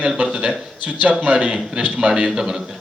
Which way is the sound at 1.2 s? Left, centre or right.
Right.